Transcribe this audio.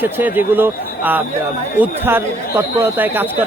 এসেছে, যেগুলো উদ্ধার তৎপরতায় কাজ করে।